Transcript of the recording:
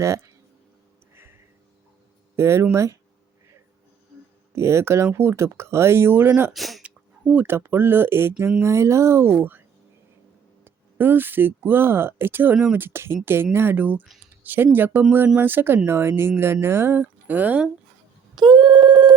แกรู้ไหม แกกำลังพูดกับใครอยู่แล้วนะ พูดกับพลเรือเอกยังไงเล่า รู้สึกว่าไอ้เจ้านั่นมันจะแข็งแกร่งน่าดู ฉันอยากประเมินมันสักหน่อยหนึ่งแล้วนะเออ